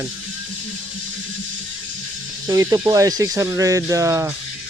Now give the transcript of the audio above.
So ito po ay 600.